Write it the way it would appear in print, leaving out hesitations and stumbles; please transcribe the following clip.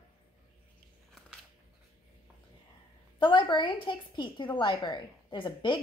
The librarian takes Pete through the library. There's a big